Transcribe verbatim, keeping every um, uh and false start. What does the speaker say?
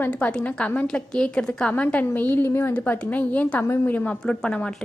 வந்து பார்த்திங்கன்னா கமெண்ட்டில் கேட்குறது, கமெண்ட் அண்ட் மெயிலுமே வந்து பார்த்திங்கன்னா ஏன் தமிழ் மீடியம் அப்லோட் பண்ண மாட்டேங்க.